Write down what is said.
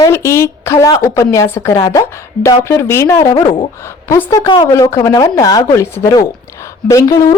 ಕಲಾ ಉಪನ್ಯಾಸಕರಾದ ಡಾಕ್ಟರ್ ವೀಣಾರವರು ಪುಸ್ತಕಾವಲೋಕನವನ್ನಗೊಳಿಸಿದರು. ಬೆಂಗಳೂರು.